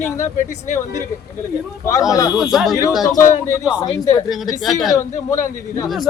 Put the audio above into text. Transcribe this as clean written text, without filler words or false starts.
தான் பெட்டிஷனே வந்திருக்கு எங்களுக்கு. ஃபார்மலா 29ஆம் தேதி சைன்டு, ரிசீவ்டு வந்து 3ஆம் தேதி தான்.